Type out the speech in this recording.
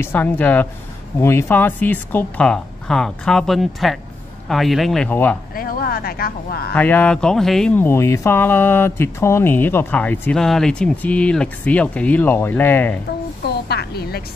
新嘅梅花 C Scooper 嚇 Carbon Tech。阿二玲你好啊！你好啊，大家好啊。係啊，講起梅花啦，Titoni 呢個牌子啦，你知唔知歷史有幾耐呢？都過百年歷。